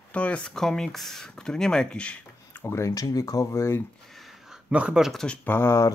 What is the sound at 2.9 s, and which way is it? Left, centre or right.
Speech, left.